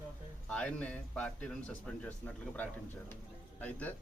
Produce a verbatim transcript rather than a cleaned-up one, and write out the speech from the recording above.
ఆయన్ని పార్టీ నుండి సస్పెండ్ చేస్తున్నట్లుగా ప్రకటించారు. అయితే.